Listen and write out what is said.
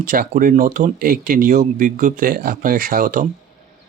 চাকুরির নতুন একটি নিয়োগ বিজ্ঞপ্তিতে আপনাকে স্বাগতম।